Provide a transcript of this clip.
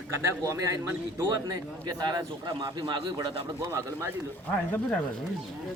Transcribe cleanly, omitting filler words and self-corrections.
કદાચ ગોમે આવીને મને કીધું હોત ને કે તારા છોકરા માફી માગવી પડે તો આપણે ગોમ આગળ માગી લો. હા, એ તો બરાબર છે.